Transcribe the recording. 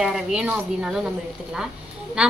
வேறு வேணும் அப்படின்னாலும் நம்ம எடுத்துக்கலாம். நான்